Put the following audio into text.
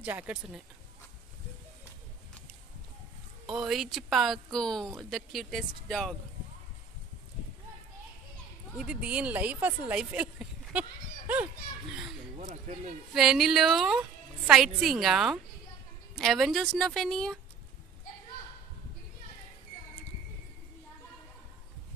Jackets ఉన్నాయి. ఓయ్ చిపాకు, the cutest dog. ఇది దీని లైఫ్, అసలు లైఫ్. ఫెనిలో సైట్ సీయింగా? ఎవరిని చూస్తున్నావు ఫెనీ?